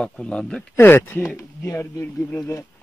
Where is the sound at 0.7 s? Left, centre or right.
Left.